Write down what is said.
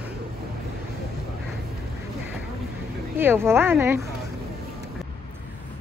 E eu vou lá, né?